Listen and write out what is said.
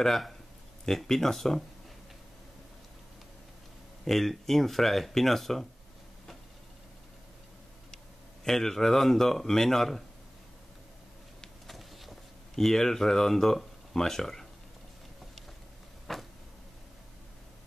Supraespinoso, el infraespinoso, el redondo menor y el redondo mayor.